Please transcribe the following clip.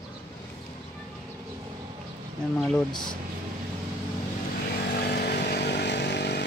Yan mga lods.